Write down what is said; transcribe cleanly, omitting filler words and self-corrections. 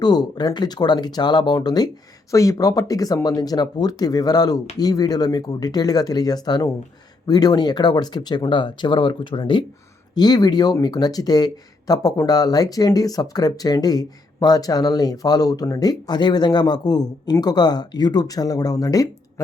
రెంట్లు ఇచ్చుకోవడానికి చాలా బాగుంటుంది. సో ఈ ప్రాపర్టీకి సంబంధించిన పూర్తి వివరాలు ఈ వీడియోలో మీకు డీటెయిల్గా తెలియజేస్తాను. వీడియోని ఎక్కడా కూడా స్కిప్ చేయకుండా చివరి వరకు చూడండి. ఈ వీడియో మీకు నచ్చితే తప్పకుండా లైక్ చేయండి, సబ్స్క్రైబ్ చేయండి, మా ఛానల్ని ఫాలో అవుతుండండి. అదేవిధంగా మాకు ఇంకొక యూట్యూబ్ ఛానల్ కూడా ఉందండి.